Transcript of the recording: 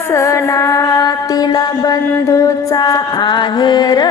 वासना, तिला बंधूचा आहेर.